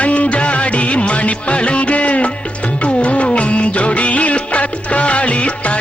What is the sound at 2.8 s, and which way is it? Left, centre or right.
Music of bollywood, left.